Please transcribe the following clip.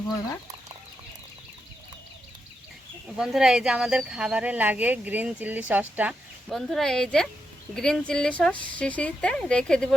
এবার। বন্ধুরা, এই যে আমাদের খাবারে লাগে গ্রিন চিলি সসটা। বন্ধুরা, এই যে green chilli sauce শিশিতে রেখে দিব।